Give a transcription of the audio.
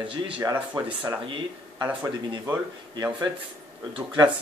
J'ai à la fois des salariés, à la fois des bénévoles, et en fait, donc là,